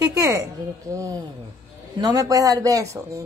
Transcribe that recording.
¿Qué? No me puedes dar besos.